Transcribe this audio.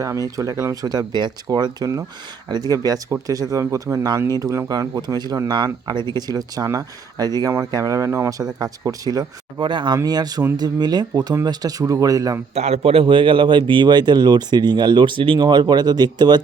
আমি চলে গেলাম সোজা ব্যাচ করার জন্য। আর এদিকে ব্যাচ করতে এসে তো আমি প্রথমে নান নিয়ে ঢুকলাম, কারণ প্রথমে ছিল নান, আর এদিকে ছিল চানা, আর এদিকে আমার ক্যামেরাম্যানও আমার সাথে কাজ করছিল। তারপরে আমি আর সন্দীপ মিলে প্রথম ব্যাচটা শুরু করে দিলাম। তারপরে হয়ে গেল ভাই বিয়ে বাড়িতে লোডশেডিং। আর লোডশেডিং হওয়ার পরে তো দেখতে পাচ্ছি।